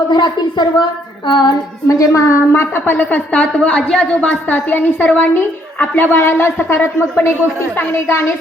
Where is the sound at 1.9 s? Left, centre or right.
Left.